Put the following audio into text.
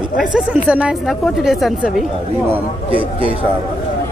Waaye sa sansa nice na, koo tuddee sansa bi? Waaw, bii moom Jey Sarr.